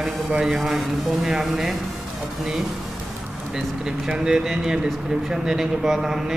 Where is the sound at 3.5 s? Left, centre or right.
Centre.